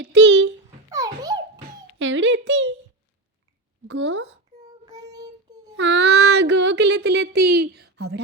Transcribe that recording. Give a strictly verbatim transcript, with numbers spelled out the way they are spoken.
എത്തി? എവിടെ എത്തി? ഗോ ആ ഗോകുലത്തിലെത്തി. അവിടെ.